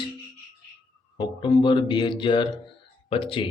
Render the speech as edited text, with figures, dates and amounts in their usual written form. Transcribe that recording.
October 2025.